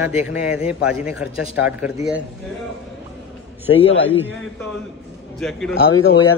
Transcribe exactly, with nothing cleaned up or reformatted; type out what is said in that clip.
यहाँ देखने आए थे, पाजी ने खर्चा स्टार्ट कर दिया है। सही है भाजी, जैकेट अभी तो हो जाएगा।